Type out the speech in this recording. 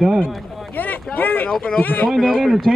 Done. Get it, get it. Open, open, Find that entertainment.